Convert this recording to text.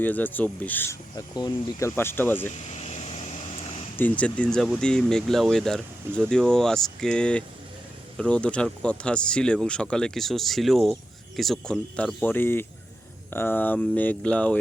2024। এখন বিকাল 5টা বাজে। 3-4 দিন যাবতই মেঘলা ওয়েদার, যদিও আজকে রোদ ওঠার কথা ছিল এবং সকালে কিছু ছিল কিছুক্ষণ, তারপরেই মেঘলা।